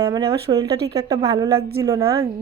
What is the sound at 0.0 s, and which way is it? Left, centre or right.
A woman's voice, centre.